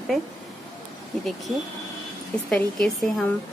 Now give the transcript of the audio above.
पे ये देखिए, इस तरीके से हम।